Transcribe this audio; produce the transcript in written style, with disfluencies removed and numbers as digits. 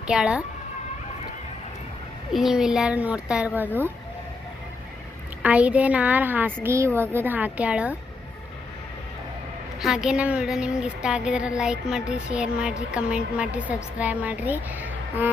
ಹಾಕ್ಯಾಳ. ನೀವೆಲ್ಲರೂ ನೋಡ್ತಾ ಇರ್ಬೋದು. ಐದೇನಾರು ಹಾಸಿಗೆ ಒಗದು ಹಾಕ್ಯಾಳ. ಹಾಗೆ ನಮ್ಮ ವಿಡಿಯೋ ನಿಮ್ಗೆ ಇಷ್ಟ ಆಗಿದ್ರೆ ಲೈಕ್ ಮಾಡಿರಿ, ಶೇರ್ ಮಾಡಿರಿ, ಕಮೆಂಟ್ ಮಾಡಿರಿ, ಸಬ್ಸ್ಕ್ರೈಬ್ ಮಾಡಿರಿ.